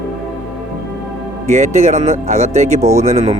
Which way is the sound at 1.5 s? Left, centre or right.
Right.